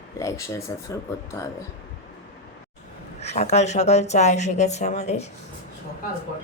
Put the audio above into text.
Like, share, subscribe করতে হবে। সকাল সকাল চা এসে গেছে আমাদের। সকাল।